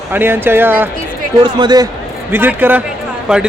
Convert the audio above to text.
आणि यांच्या या कोर्समध्ये व्हिजिट करा. पार्टी.